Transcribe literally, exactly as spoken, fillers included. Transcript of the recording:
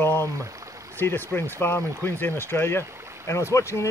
From Cedar Springs Farm in Queensland, Australia, and I was watching